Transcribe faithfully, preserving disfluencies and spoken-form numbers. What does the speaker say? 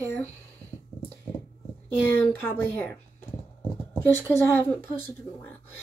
Hair. And probably hair. Just because I haven't posted in a while.